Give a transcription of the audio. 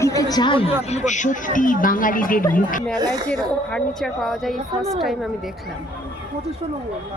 দিতে চাই সত্যি বাঙালিদের মুখে। মেলায় যে এরকম ফার্নিচার পাওয়া যায়, এই ফার্স্ট টাইম আমি দেখলাম।